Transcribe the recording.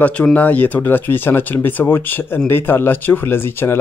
ና የተወደዳችሁ የቻናላችን ቤተሰቦች እንዴት አላችሁ? ለዚህ ቻናል